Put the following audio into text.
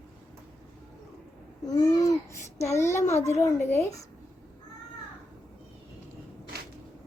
നല്ല മധുരമുണ്ട് ഗൈസ്.